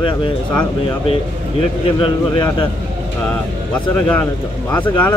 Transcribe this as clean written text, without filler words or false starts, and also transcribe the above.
මේ අපේ director general වරයාට වසර ගාන මාස ගාන.